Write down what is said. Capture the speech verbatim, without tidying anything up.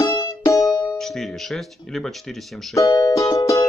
четыре шесть, либо четыре семь шесть.